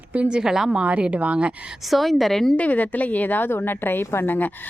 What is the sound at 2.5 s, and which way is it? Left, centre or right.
A woman's voice, left.